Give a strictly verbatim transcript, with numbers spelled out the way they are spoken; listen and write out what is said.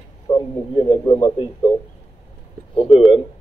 Sam mówiłem, jak byłem ateistą, bo byłem.